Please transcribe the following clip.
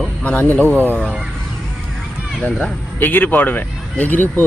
మన అన్ని లవ్ అదేంద్రా? ఎగిరిపోవడమే. ఎగిరిపో.